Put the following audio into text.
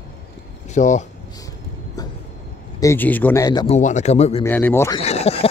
So AJ's going to end up not wanting to come out with me anymore.